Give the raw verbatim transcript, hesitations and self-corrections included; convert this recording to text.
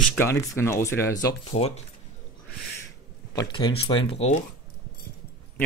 Gar nichts drin, außer der S O C-Port, was kein Schwein braucht.